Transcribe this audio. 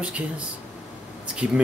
Kiss. It's keeping me.